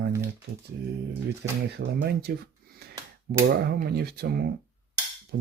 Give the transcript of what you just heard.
Тут вітряних елементів. Bburago мені в цьому.